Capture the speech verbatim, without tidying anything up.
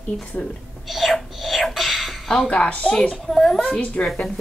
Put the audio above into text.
Eat the food. Oh gosh, she's, she's dripping.